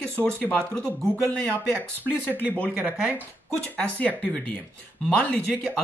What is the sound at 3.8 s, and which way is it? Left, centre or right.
Speech, centre.